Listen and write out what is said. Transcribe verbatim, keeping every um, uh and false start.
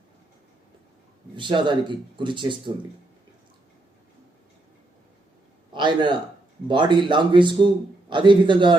విషాదానికి గురి చేస్తుంది. ఆయన బాడీ లాంగ్వేజ్కు, అదేవిధంగా.